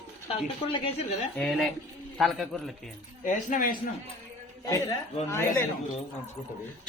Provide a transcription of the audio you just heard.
తలకాయ కూరలకి వేసారు కదా? ఏలే, తలకాయ కూరలకి. వేసినాం వేసినాం. మంచుకుంటది.